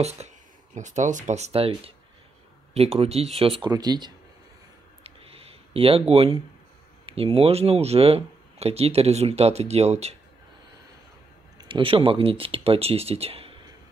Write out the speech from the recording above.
Осталось поставить, прикрутить, все скрутить. И огонь. И можно уже какие-то результаты делать. Еще магнитики почистить.